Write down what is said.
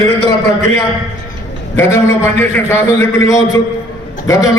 నిరంతర ప్రక్రియ. గతంలో పనిచేసిన శాసనసభ్యులు కావచ్చు, గతంలో.